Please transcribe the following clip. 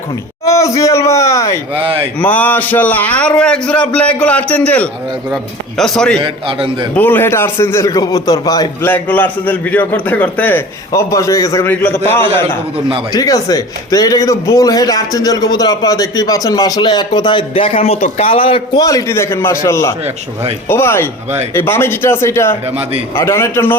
এখনই। ও জুয়েল ভাই, ভাই। মাশাআল্লাহ, আরো এক জোড়া ব্ল্যাক গোল archangel. আর এক জোড়া। Sorry. Red archangel. বুল হেড আর্চেঞ্জেল কবুতর ভাই। ব্ল্যাক গোল আর্চেঞ্জেল ভিডিও করতে করতে অভ্যাস হয়ে গেছে, কারণ এগুলো তো পাওয়া যায় না। কবুতর না ভাই। ঠিক আছে, তো এটা কিন্তু বুল হেড আর্চেঞ্জেল কবুতর, আপনারা দেখতেই পাচ্ছেন মাশাআল্লাহ, এক কথায় দেখার মতো কালারের কোয়ালিটি দেখেন মাশাআল্লাহ। 100 100 ভাই। ও ভাই, ভাই। এই বামে যেটা আছে এটা? এটা মাদি। আর ডানেরটা।